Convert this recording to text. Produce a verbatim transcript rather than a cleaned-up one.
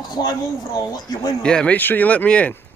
Climb over, I'll let you in. Yeah, make sure you let me in.